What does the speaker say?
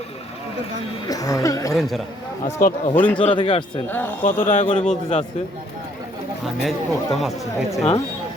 হরিণছড়া। আজ কত হরিণচড়া থেকে আসছেন, কত টাকা করে বলতেছে আজকে? আমি আজ প্রথম আসছি, বুঝছেন? হ্যাঁ।